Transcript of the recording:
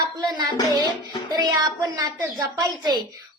आपलं नातं आहे, तर हे आपण नातं जपायचंय.